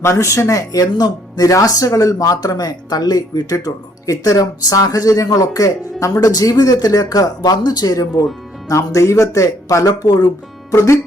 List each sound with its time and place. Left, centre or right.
0.0 s speech: left
3.5 s speech: left
9.8 s speech: left
10.7 s speech: left